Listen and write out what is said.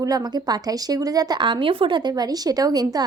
আমাকে পাঠায়, সেগুলো যাতে আমিও ফোটাতে পারি সেটাও কিন্তু।